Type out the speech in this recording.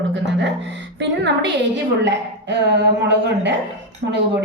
കൊടുക്കുന്നത്. പിന്നെ നമ്മുടെ എരിവുള്ള മുളകുണ്ട്, മുളക് പൊടി.